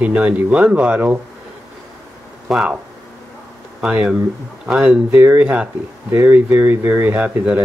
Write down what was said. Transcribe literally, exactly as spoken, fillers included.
ninety-one bottle. Wow. I am I am very happy. Very, very, very happy that I